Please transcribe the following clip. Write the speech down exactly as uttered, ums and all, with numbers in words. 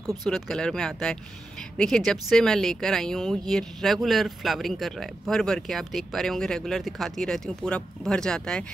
खूबसूरत कलर में आता है। देखिए जब से मैं लेकर आई हूँ ये रेगुलर फ्लावरिंग कर रहा है, भर भर के आप देख पा रहे होंगे, रेगुलर दिखाती रहती हूँ, पूरा भर जाता है।